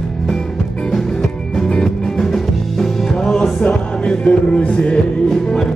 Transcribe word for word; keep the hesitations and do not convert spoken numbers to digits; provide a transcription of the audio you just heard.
Голосами друзей.